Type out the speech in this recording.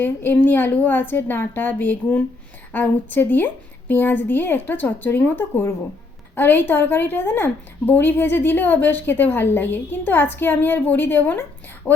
এমনি আলুও আছে, ডাঁটা, বেগুন আর উচ্ছে দিয়ে পেঁয়াজ দিয়ে একটা চচ্চড়ি মতো করব। আর এই তরকারিটাতে না বড়ি ভেজে দিলেও বেশ খেতে ভাল লাগে, কিন্তু আজকে আমি আর বড়ি দেবো না।